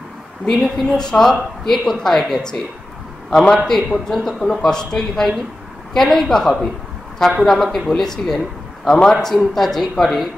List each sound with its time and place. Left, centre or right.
0.5 s a man's voice: centre